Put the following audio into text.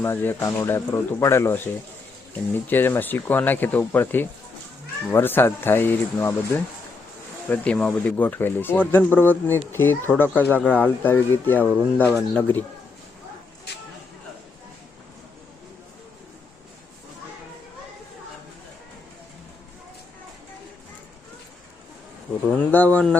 જે કાનુડાએ પર્વત ઉપાડેલો છે એ નીચે જેમાં સિક્કો નાખી તો ઉપરથી વરસાદ થાય એ રીતનું આ બધું પ્રતિમા બધી ગોઠવેલી છે. ગોવર્ધન પર્વતની થોડાક જ આગળ હાલતા આવી ગઈ હતી આ વૃંદાવન નગરી. વૃંદાવન.